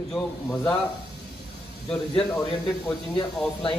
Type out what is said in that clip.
जो मज़ा, जो result oriented coaching है ऑफलाइन।